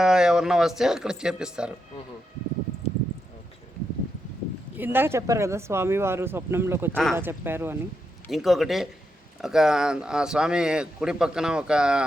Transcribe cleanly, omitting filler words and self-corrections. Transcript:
ఎవరన్నా వస్తే అక్కడ చేపిస్తారు. ఇందాక చెప్పారు కదా స్వామివారు స్వప్నంలోకి వచ్చి ఇలా చెప్పారు అని. ఇంకొకటి, ఒక ఆ స్వామి కుడి పక్కన ఒక